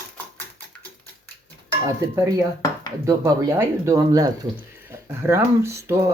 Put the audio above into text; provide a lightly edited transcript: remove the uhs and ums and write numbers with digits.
А тепер я додаю до омлету грам 100.